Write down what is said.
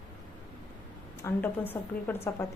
अंड पण सगळीकडे चपाती.